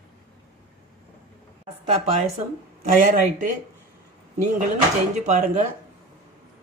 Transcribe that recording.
Pasta பாயசம் தயாராகிட்டு நீங்களும் செஞ்சு பாருங்கள்.